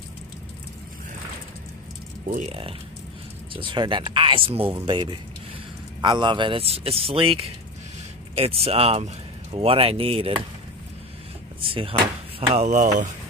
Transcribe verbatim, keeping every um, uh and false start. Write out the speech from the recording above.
Oh yeah. Just heard that ice moving, baby. I love it. It's, it's sleek. It's um what I needed. Let's see how, how low.